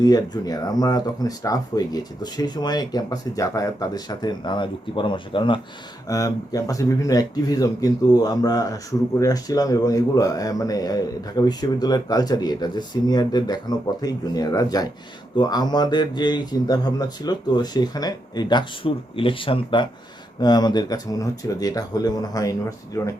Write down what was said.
We are junior, আমরা তখন staff হয়ে গিয়েছি। তো সেই সময় ক্যাম্পাসে যাতায়াত, তাদের সাথে নানা যুক্তি পরামর্শ, কেননা ক্যাম্পাসে বিভিন্ন অ্যাক্টিভিজম কিন্তু আমরা শুরু করে আসছিলাম এবং এগুলো মানে ঢাকা বিশ্ববিদ্যালয়ের কালচারই এটা যে সিনিয়রদের দেখানো পথেই জুনিয়ররা যায়। তো আমাদের যেই চিন্তাভাবনা ছিল, তো সেখানে এই ডাকসুর ইলেকশনটা আমাদের কাছে মনে হচ্ছিল যে এটা হলে মনে হয় ইউনিভার্সিটির অনেক